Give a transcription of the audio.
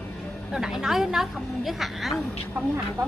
Hồi nãy nói không giới hạn. Không giới hạn có.